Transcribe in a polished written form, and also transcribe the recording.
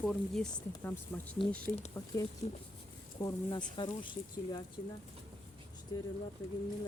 Корм їсти, там смачніший в пакеті. Корм у нас хороший, телятина. Чотири лапи, він не.